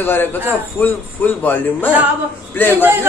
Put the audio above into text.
गरेको छ full भल्युममा play.